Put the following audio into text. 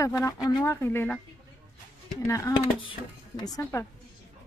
Voilà, en noir, il est là. Il y en a un en dessous. Il est sympa.